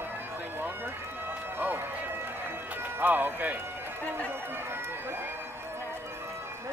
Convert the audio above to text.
Staying longer? Oh. Oh, okay.